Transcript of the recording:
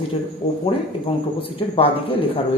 সিটের ওপরে এবং টোপোসিটের বাঁ দিকে লেখা রয়েছে।